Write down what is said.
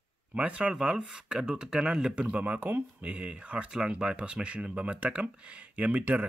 Mitral valve ቀዶ ጥገናን ልብን በማቆም፣ ይሄ heart lung bypass machine ን በመጠቀም የሚደረግ።